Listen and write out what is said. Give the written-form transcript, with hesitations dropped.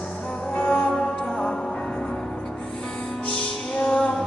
The dark. She'll